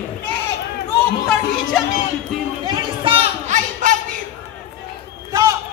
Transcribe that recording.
Ne nuk tërhiqemi derisa ai bandit të.